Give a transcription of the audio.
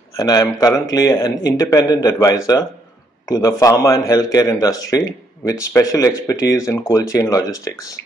and I am currently an independent advisor to the pharma and healthcare industry with special expertise in cold chain logistics.